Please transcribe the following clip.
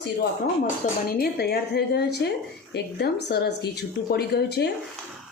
શીરો આપણો મસ્ત બનીને તૈયાર થઈ ગયો છે. એકદમ સરસ ઘી છૂટું પડી ગયું છે.